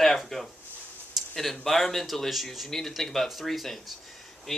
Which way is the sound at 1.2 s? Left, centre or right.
Centre.